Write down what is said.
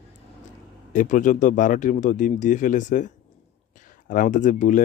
এ পর্যন্ত 12টির মতো ডিম দিয়ে ফেলেছে। আর আমাদের যে বুলেট।